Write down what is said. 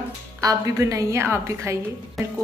आप भी बनाइए, आप भी खाइए। मेरे को।